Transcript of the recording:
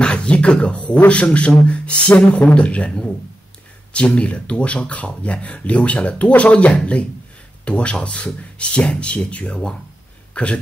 那一个个活生生鲜红的人物，经历了多少考验，流下了多少眼泪，多少次险些绝望。可是。